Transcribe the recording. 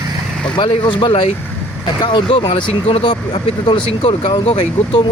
Pagbalik ko sa balay, nagkaon ko mga alas 5 na to, hapit na to alas 5, nagkaon ko kay gutom.